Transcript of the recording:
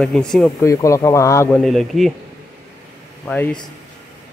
Aqui em cima, porque eu ia colocar uma água nele aqui, mas.